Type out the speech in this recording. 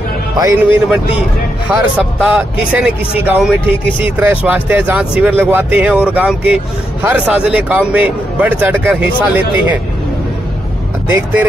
भाई नवीन बंटी हर सप्ताह किसी न किसी गांव में ठीक इसी तरह स्वास्थ्य जांच शिविर लगवाते हैं और गांव के हर साजले काम में बढ़ चढ़कर हिस्सा लेते हैं। देखते।